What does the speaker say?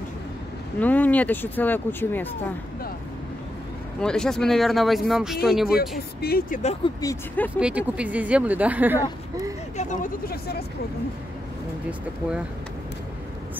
Ну, нет, еще целая куча места. Да. Вот, а сейчас мы, наверное, возьмем что-нибудь. Успейте, да, купить. Успейте купить здесь землю, да? Да. Я думаю, тут уже все распродано. Вот здесь такое.